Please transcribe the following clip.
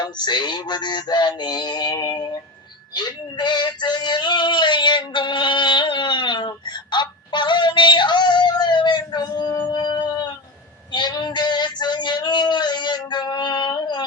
செய்வதுதானே. என் தேச எல்லை எங்கும் அப்பா நீ ஆள வேண்டும். என் தேச எல்லை எங்கும்.